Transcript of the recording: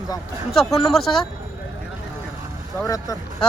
तुमचा phone number सांगा. 74.